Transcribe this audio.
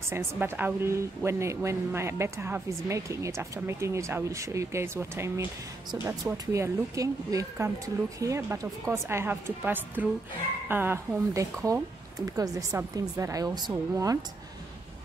Sense, but I will, when my better half is making it, after making it, I will show you guys what I mean. So that's what we are looking. We've come to look here, but of course I have to pass through Home Decor because there's some things that I also want.